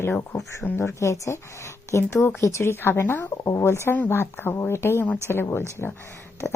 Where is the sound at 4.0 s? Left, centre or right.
Left.